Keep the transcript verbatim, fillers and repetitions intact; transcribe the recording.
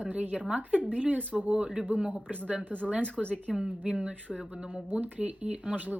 Андрій Єрмак відбілює свого любимого президента Зеленського, з яким він ночує в одному бункері і, можливо,